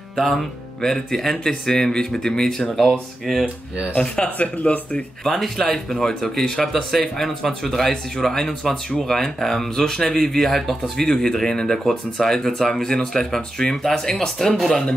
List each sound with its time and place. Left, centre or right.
0.2 s speech: centre
3.4 s speech: right
4.2 s speech: left
5.2 s speech: centre
6.6 s speech: centre